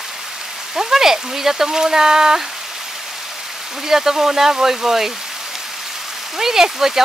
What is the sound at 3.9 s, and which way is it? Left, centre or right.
Speech, centre.